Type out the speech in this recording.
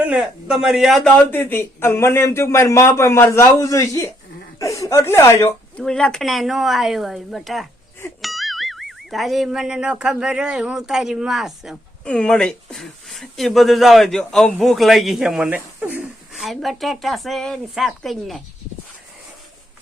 ને તમારી યાદ આવતી હતી અને મને એમ થયું કે મારી મા પાસે મારે જવું જોઈએ, એટલે આવ્યો. તું લખણે નો આવ્યો હોય બટા, તારી મને નો ખબર હોય, હું તારી માં છું. મળી એ બધું જવા દો, હવે ભૂખ લાગી છે મને. આ બટેટા છે ને શાક કરી નાખ.